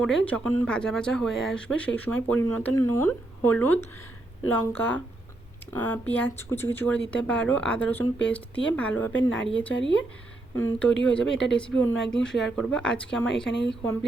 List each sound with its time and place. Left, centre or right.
0.0 s speech: centre
10.6 s speech: centre
13.5 s speech: left